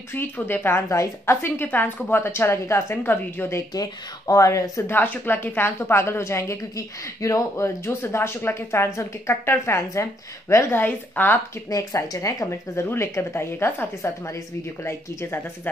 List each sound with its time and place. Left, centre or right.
0.1 s speech: left
0.8 s speech: left
1.3 s speech: left
3.7 s speech: left
4.8 s speech: left
11.7 s speech: left